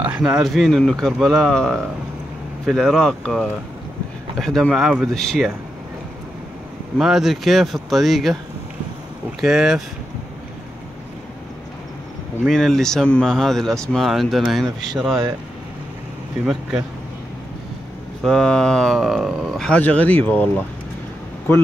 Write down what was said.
إحنا عارفين انه كربلاء في العراق إحدى معابد الشيعة. ما أدري كيف الطريقة وكيف ومين اللي سمى هذه الأسماء عندنا هنا في الشرائع في مكة، فحاجة غريبة والله. كل.